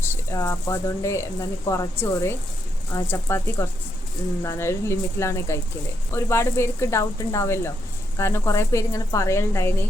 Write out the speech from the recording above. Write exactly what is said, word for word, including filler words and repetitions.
അപ്പോൾ അതുകൊണ്ട് എന്താണ് കുറച്ച് ചോറ്, ചപ്പാത്തി കുറച്ച് എന്താണ് ഒരു ലിമിറ്റിലാണ് കഴിക്കൽ. ഒരുപാട് പേർക്ക് ഡൗട്ട് ഉണ്ടാവുമല്ലോ, കാരണം കുറേ പേര് ഇങ്ങനെ പറയലുണ്ടായിന്.